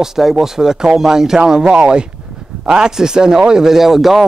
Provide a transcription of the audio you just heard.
Stables for the coal mining town of Raleigh. I actually said in the earlier video, a gold